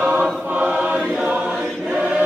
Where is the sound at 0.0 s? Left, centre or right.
Right.